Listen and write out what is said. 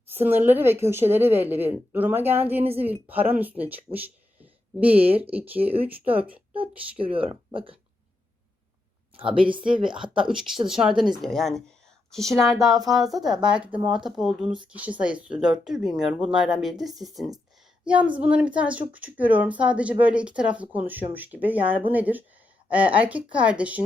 Sınırları ve köşeleri belli bir duruma geldiğinizde bir paranın üstüne çıkmış. 1, 2, 3, 4. 4 kişi görüyorum. Bakın. Haberisi ve hatta 3 kişi dışarıdan izliyor. Yani kişiler daha fazla da belki de muhatap olduğunuz kişi sayısı 4'tür, bilmiyorum. Bunlardan biri de sizsiniz. Yalnız bunların bir tanesi çok küçük görüyorum. Sadece böyle iki taraflı konuşuyormuş gibi. Yani bu nedir? Erkek kardeşin.